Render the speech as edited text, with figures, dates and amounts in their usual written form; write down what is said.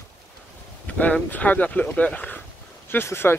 And tidy up a little bit, just to say